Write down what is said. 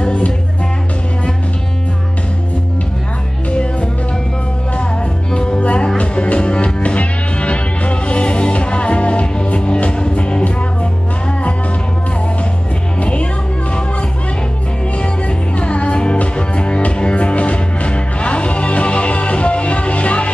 Six pack in, and I feel the rumble like cold black lead rolling inside me, gravel flies. And he don't know what's waiting here this time. I've been on the road much.